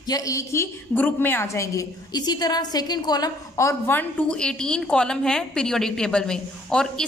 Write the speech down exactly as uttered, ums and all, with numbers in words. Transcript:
या एक ही ग्रुप में आ जाएंगे। इसी तरह सेकंड कॉलम और one two eighteen column है पीरियोडिक टेबल में, और इस।